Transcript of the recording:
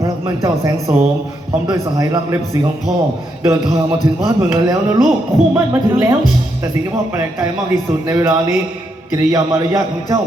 พระมันเจ้าแสงโสม พร้อมด้วยสหายรักเล็บสีของพ่อ เดินทางมาถึงบ้านเมืองแล้วนะลูก คู่มั่นมาถึงแล้ว แต่สิ่งที่พ่อแปลกใจมากที่สุดในเวลานี้ กิริยามารยาทของเจ้า